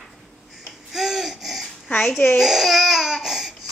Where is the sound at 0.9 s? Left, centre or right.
Centre.